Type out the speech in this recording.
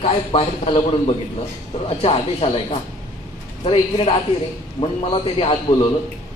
काय बाहेर झालं म्हणून बघितलं तर अच्छा, आदेश आलाय का, तर एक मिनिट आत ये रे, म्हणून मला त्यांनी आत बोलवलं.